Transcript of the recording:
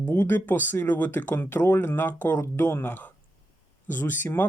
Буде посилювати контроль на кордонах з усіма.